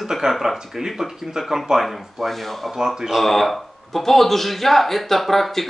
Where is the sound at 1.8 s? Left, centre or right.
Centre.